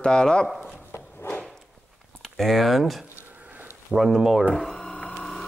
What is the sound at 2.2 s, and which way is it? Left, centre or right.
Speech, centre.